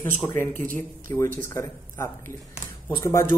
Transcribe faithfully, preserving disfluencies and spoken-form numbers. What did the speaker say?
को ट्रेन कीजिए कि वो ये चीज़ करें आपके लिए। उसके बाद जो।